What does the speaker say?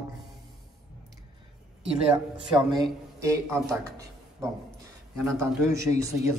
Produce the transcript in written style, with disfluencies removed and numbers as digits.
Il est fermé et intact. Bon, bien entendu, j'ai essayé.